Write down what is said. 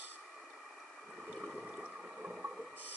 (no speech)